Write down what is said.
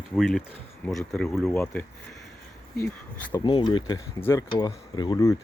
Виліт можете регулювати. І встановлюєте дзеркало, регулюєте.